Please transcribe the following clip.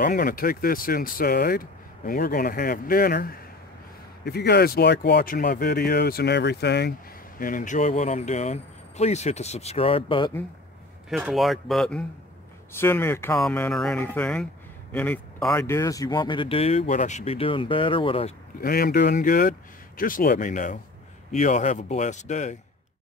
I'm going to take this inside and we're going to have dinner. If you guys like watching my videos and everything and enjoy what I'm doing, please hit the subscribe button, hit the like button, send me a comment or anything. Any ideas you want me to do, what I should be doing better, what I am doing good, just let me know. You all have a blessed day.